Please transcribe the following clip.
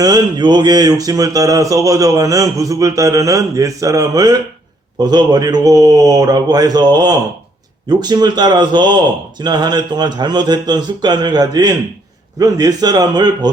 유혹의 욕심을 따라 썩어져가는 구습을 따르는 옛사람을 벗어버리고 라고 해서 욕심을 따라서 지난 한 해 동안 잘못했던 습관을 가진 그런 옛사람을